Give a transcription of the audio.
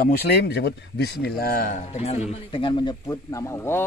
Muslim disebut Bismillah dengan menyebut nama Allah.